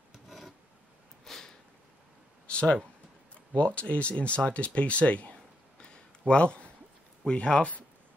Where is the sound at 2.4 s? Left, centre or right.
Left.